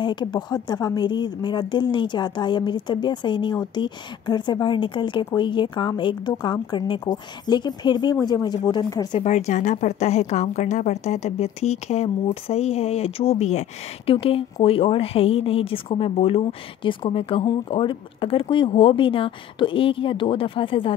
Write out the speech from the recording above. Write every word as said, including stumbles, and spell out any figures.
है कि बहुत दफ़ा मेरी मेरा दिल नहीं चाहता या मेरी तबीयत सही नहीं होती घर से बाहर निकल के कोई ये काम, एक दो काम करने को, लेकिन फिर भी मुझे मजबूरन घर से बाहर जाना पड़ता है, काम करना पड़ता है। तबीयत ठीक है, मूड सही है या जो भी है, क्योंकि कोई और है ही नहीं जिसको मैं बोलूँ, जिसको मैं कहूँ। और अगर कोई हो भी ना तो एक या दो दफ़ा से ज़्यादा।